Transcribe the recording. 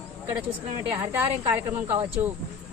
ఇక్కడ చూసుకున్నటువంటి హరితహారం కార్యక్రమం కావచ్చు.